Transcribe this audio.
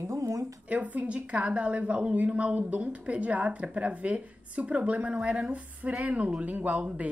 Muito. Eu fui indicada a levar o Lui numa odontopediatra para ver se o problema não era no frênulo lingual dele.